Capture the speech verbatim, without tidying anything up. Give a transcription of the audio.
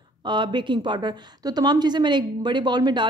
Baking powder. तो तमाम चीज़ें मैंने एक बड़े बाउल में डाल।